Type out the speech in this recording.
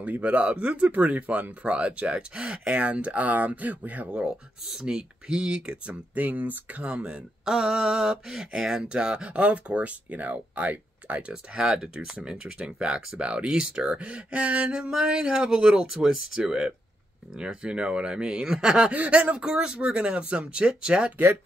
Leave it up. It's a pretty fun project. And we have a little sneak peek at some things coming up. And of course, you know, I just had to do some interesting facts about Easter, and it might have a little twist to it, if you know what I mean. And of course, we're going to have some chit-chat, get